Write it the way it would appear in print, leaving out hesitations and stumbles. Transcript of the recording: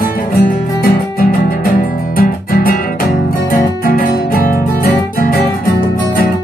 (no speech)